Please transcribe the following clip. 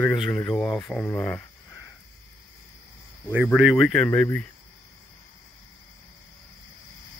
I think it's going to go off on Labor Day weekend, maybe.